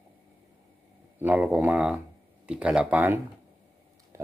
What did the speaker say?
0,38.